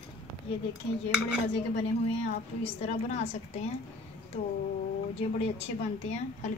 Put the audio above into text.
ये देखें, ये बड़े मज़े के बने हुए हैं। आप इस तरह बना सकते हैं, तो ये बड़े अच्छे बनते हैं।